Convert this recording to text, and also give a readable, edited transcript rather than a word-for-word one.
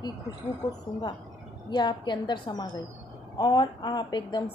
की खुशबू को सूंघा, या आपके अंदर समा गई और आप एकदम।